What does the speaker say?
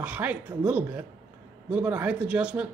Height a little bit of height adjustment.